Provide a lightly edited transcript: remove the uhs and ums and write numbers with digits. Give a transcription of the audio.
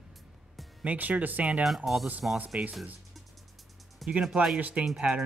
Make sure to sand down all the small spaces. You can apply your stain pattern.